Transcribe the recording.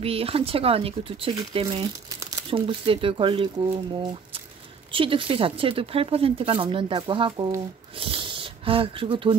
한 채가 아니고 두 채이기 때문에 종부세도 걸리고 뭐 취득세 자체도 8%가 넘는다고 하고, 아, 그리고 돈.